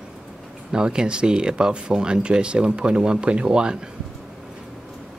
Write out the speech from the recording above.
Now you can see about phone Android 7.1.1.